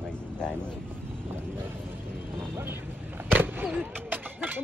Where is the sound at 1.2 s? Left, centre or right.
Right.